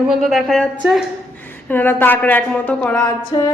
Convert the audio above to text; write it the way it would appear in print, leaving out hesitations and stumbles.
পর্যন্ত দেখা যাচ্ছে। এখানে একটা তাক র্যাক মতো করা আছে।